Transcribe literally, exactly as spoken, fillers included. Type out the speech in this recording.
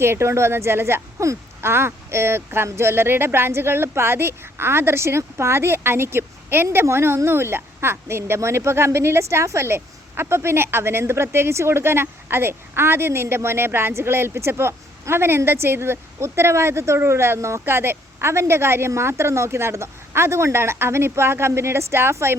കേട്ടുകൊണ്ട് വന്ന ജലജ, ഹും ആ ജ്വല്ലറിയുടെ ബ്രാഞ്ചുകളിൽ പാതി ആദർശിനും പാതി അനിക്കും, എന്റെ മോനൊന്നുമില്ല. ആ നിന്റെ മോനിപ്പോൾ കമ്പനിയിലെ സ്റ്റാഫല്ലേ, അപ്പം പിന്നെ അവനെന്ത് പ്രത്യേകിച്ച് കൊടുക്കാനാ? അതെ, ആദ്യം നിന്റെ മോനെ ബ്രാഞ്ചുകളെ ഏൽപ്പിച്ചപ്പോൾ അവൻ എന്താ ചെയ്തത്? ഉത്തരവാദിത്തത്തോടുകൂടെ നോക്കാതെ അവന്റെ കാര്യം മാത്രം നോക്കി നടന്നു. അതുകൊണ്ടാണ് അവനിപ്പോൾ ആ കമ്പനിയുടെ സ്റ്റാഫായി.